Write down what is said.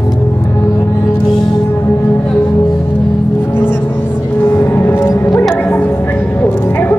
Regardez-moi cette petite rose. Elle